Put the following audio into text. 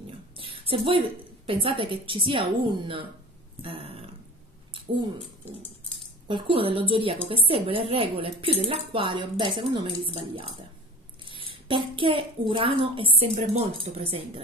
Se voi pensate che ci sia qualcuno dello zodiaco che segue le regole più dell'acquario, beh, secondo me vi sbagliate. Perché Urano è sempre molto presente.